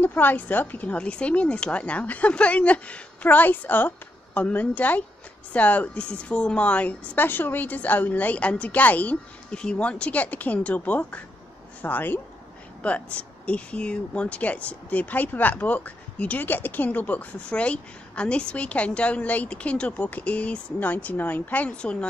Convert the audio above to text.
The price up, you can hardly see me in this light now. I'm putting the price up on Monday. So this is for my special readers only. And again, if you want to get the Kindle book, fine. But if you want to get the paperback book, you do get the Kindle book for free. And this weekend only, the Kindle book is 99 pence or